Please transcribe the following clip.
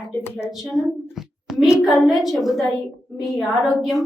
TV health channel. మీ కళ్ళే చెబుతాయి మీ ఆరోగ్యం.